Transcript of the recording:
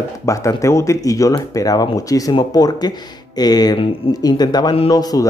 Bastante útil y yo lo esperaba muchísimo porque intentaba no sudar.